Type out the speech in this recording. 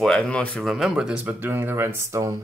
I don't know if you remember this, but during the Redstone